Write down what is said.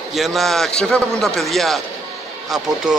Για να ξεφεύγουν τα παιδιά από το